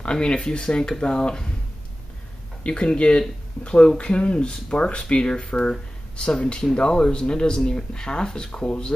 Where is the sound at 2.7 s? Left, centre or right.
Left.